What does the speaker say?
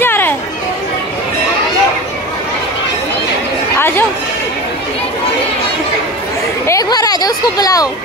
जा रहा है, आ जाओ एक बार, आ जाओ, उसको बुलाओ।